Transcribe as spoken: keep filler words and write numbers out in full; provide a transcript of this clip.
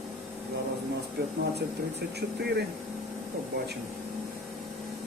Зараз у нас п'ятнадцять тридцять чотири. Побачимо.